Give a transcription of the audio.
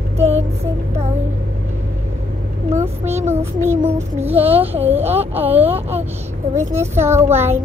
Dancing boy. Move me, move me, move me, hey, hey, hey, hey, hey. The business so why.